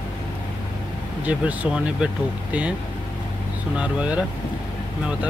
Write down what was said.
ये फिर सोने पे ठोकते हैं सुनार वगैरह। मैं बता।